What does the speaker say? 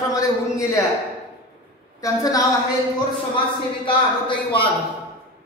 मध्ये होऊन गेल्या. त्यांचं नाव आहे थोर समाजसेविका अनुताई वाघ.